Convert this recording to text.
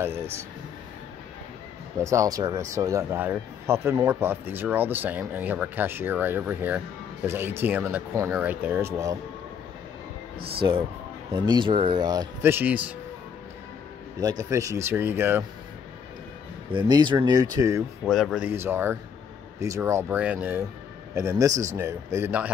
That is. But it's all service, so it doesn't matter. Puff and more puff. These are all the same. And you have our cashier right over here. There's an ATM in the corner right there as well. So, and these are fishies. You like the fishies, here you go. And then these are new too, whatever these are. These are all brand new. And then this is new. They did not have